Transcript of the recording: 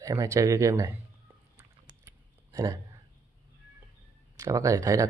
Em hay chơi cái game này. Đây này. Các bác có thể thấy là.